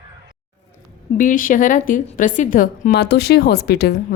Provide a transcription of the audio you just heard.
बीड शहरातील प्रसिद्ध मातोश्री हॉस्पिटल.